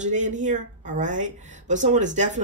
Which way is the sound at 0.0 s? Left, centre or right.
Centre.